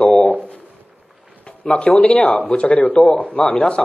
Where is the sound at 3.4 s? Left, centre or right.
Left.